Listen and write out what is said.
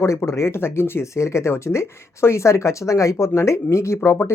కూడా ఇప్పుడు రేటు తగ్గించి సేల్కి అయితే వచ్చింది. సో ఈసారి ఖచ్చితంగా అయిపోతుందండి. మీకు ఈ ప్రాపర్టీ.